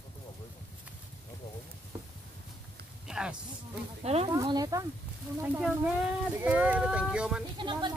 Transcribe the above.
Yes. Tara, amo na ta. Thank you gid. Sige, thank you man.